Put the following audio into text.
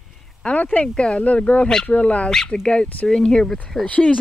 I don't think little girl has realized the goats are in here with her. She's